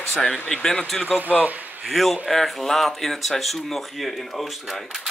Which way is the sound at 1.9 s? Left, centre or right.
Centre.